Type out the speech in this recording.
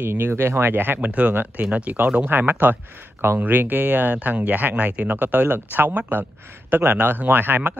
Thì như cái hoa giả hạc bình thường á, thì nó chỉ có đúng hai mắt thôi. Còn riêng cái thằng giả hạc này thì nó có tới lần 6 mắt lận. Tức là nó ngoài hai mắt.